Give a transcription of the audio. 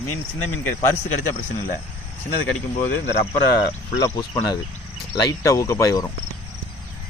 மீன் சின்ன மீன் பரிசு கிடைச்சா பிரச்சனை இல்லை. சின்னது கடிக்கும்போது இந்த ரப்பரை ஃபுல்லாக புஷ் பண்ணாது, லைட்டாக ஊக்கப்பாய் வரும்.